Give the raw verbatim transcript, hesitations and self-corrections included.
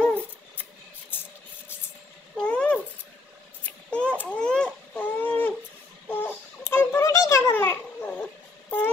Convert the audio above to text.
আমি পুরোটাই খাবো মা।